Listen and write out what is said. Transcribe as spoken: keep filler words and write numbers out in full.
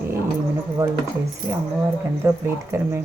ఈ మినప వడలు చేసి అమ్మవారికి ఎంతో ప్రీతికరమైన.